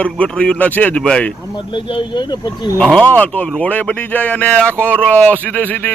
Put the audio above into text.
ગટર યોજના છે જ ભાઈ. આમાં જ લઈ જવી જોઈએ ને 25. હા, તો રોડે બની જાય અને આખો સીધે સીધી.